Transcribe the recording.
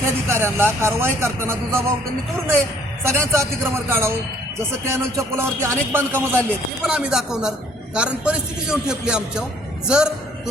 अधिकाऱ्यांना कारवाई करताना दुजाभाव त्यांनी करू नये, सगळ्यांचं अतिक्रमण काढावं. जसं कॅनलच्या पुलावरती अनेक बांधकामं झाली आहेत, ती पण आम्ही दाखवणार, कारण परिस्थिती येऊन ठेपली आमच्या. जर.